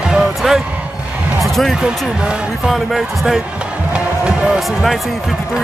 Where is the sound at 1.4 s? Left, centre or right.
Centre.